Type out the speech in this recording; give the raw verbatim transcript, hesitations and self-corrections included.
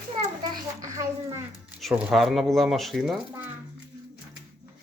Буде гарна. Щоб гарна була машина? Да.